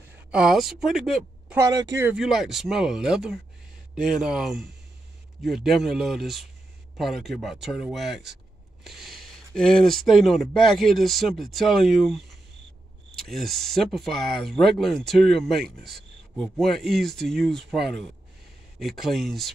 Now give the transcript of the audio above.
It's a pretty good product here. If you like the smell of leather, then you'll definitely love this product here by Turtle Wax. And it's stating on the back here, just simply telling you it simplifies regular interior maintenance with one easy to use product. It cleans